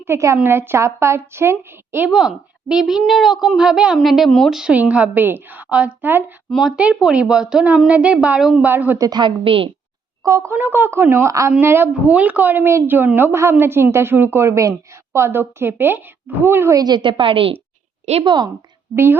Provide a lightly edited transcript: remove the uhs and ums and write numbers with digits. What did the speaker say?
থেকে আপনারা চাপ পাচ্ছেন এবং বিভিন্ন রকমভাবে আপনাদের মুড সুইং হবে, অর্থাৎ মতের পরিবর্তন আপনাদের বারংবার হতে থাকবে। কখনো কখনো আপনারা ভুল কর্মের জন্য ভাবনা চিন্তা শুরু করবেন, পদক্ষেপে ভুল হয়ে যেতে পারে এবং।